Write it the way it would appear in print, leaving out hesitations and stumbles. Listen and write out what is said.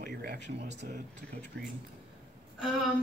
What your reaction was to Coach Green?